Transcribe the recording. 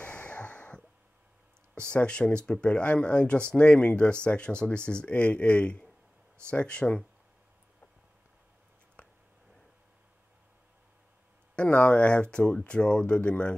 Section is prepared. I'm just naming the section, so this is AA section. And now I have to draw the dimension.